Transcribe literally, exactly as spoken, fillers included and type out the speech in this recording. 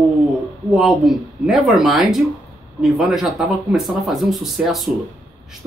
O, o álbum Nevermind. Nirvana já estava começando a fazer um sucesso.